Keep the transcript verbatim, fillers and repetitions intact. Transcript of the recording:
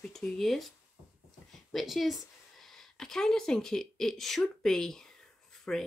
Every two years, which is, I kind of think it, it should be free.